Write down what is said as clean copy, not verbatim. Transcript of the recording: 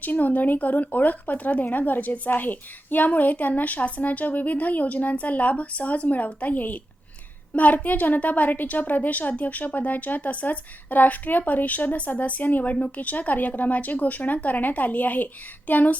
नोंदणी करून ओळखपत्र देणं गरजेचं आहे. यामुळे त्यांना शासनाच्या विविध योजनांचा लाभ सहज मिळवता येईल. भारतीय जनता पार्टीच्या प्रदेश अध्यक्षपदाच्या तसंच राष्ट्रीय परिषद सदस्य निवडणुकीच्या कार्यक्रमाची घोषणा करण्यात आली आहे. त्यानुसार.